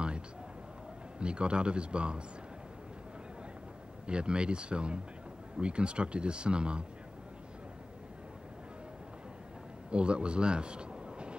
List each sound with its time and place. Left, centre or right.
1.2 s speech: right
4.1 s speech: right
9.8 s speech: right